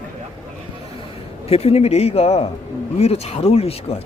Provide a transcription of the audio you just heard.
대표님이 레이가 의외로 잘 어울리실 것 같아요.